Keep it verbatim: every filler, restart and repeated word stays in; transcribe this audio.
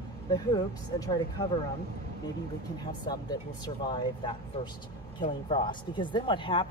the hoops and try to cover them. Maybe we can have some that will survive that first killing frost, because then what happens